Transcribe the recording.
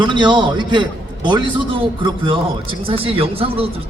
저는요 이렇게 멀리서도 그렇고요. 지금 사실 영상으로도.